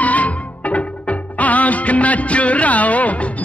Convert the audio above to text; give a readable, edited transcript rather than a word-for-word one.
आंख न चुराओ।